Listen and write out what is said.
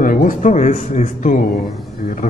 De agosto es esto.